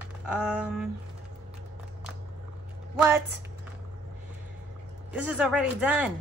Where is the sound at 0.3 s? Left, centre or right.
Centre.